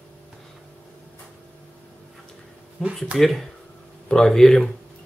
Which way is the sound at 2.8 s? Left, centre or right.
Centre.